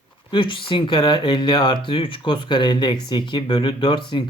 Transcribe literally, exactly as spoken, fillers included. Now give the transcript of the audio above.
üç sin kare elli artı üç kos kare elli eksi iki bölü dört sin.